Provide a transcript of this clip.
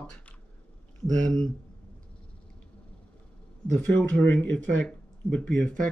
Then the filtering effect would be